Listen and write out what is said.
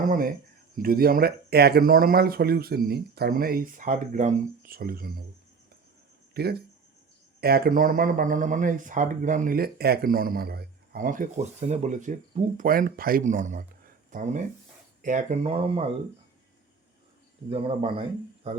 মানে যদি আমরা এক নর্মাল সলিউশন নিই, তার মানে এই 60 গ্রাম সলিউশন নেব, ঠিক আছে? এক নর্মাল বানানো মানে এই 60 গ্রাম নিলে এক নর্মাল হয়। আমাকে কোশ্চেনে বলেছে 2.5 নর্মাল, তার মানে এক নর্মাল যদি আমরা বানাই তাহলে।